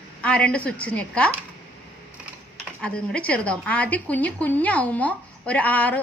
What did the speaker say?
ആ രണ്ട് സ്വിച്ച് ഞെക്കുക, അതും കൂടി ചെറുതാവും. ആദ്യം കുഞ്ഞ് കുഞ്ഞാവുമ്പോൾ ഒരു 6.